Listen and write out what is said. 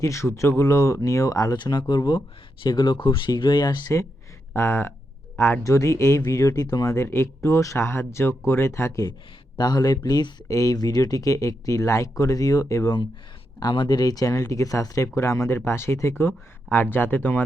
সূত্রগুলো নিয়েও আলোচনা করব, সেগুলো খুব শীঘ্রই আসছে। আর যদি এই ভিডিওটি তোমাদের একটুও সাহায্য করে থাকে, তাহলে প্লিজ এই ভিডিওটিকে একটি লাইক করে দিও এবং আমাদের এই চ্যানেলটিকে সাবস্ক্রাইব করে আমাদের পাশেই থেকো। আর যাতে তোমাদের